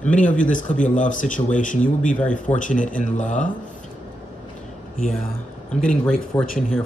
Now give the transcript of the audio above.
Many of you, this could be a love situation. You will be very fortunate in love. Yeah, I'm getting great fortune here.